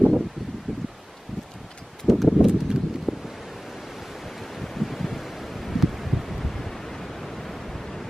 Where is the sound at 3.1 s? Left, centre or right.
Centre.